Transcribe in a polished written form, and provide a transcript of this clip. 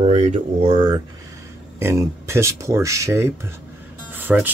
Or in piss poor shape. Frets.